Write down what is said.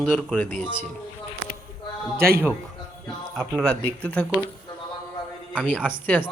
সুন্দর করে দিয়েছে। যাই হোক, আপনারা দেখতে থাকুন, আমি আস্তে আস্তে।